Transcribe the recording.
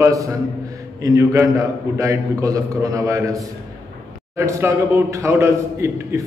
Person in Uganda who died because of coronavirus. Let's talk about how does it